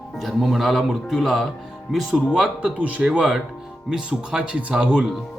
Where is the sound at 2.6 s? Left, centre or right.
Centre.